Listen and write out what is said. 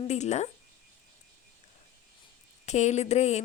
ಬಂದಿಲ್ಲ. ಕೇಳಿದರೆ ಏನು.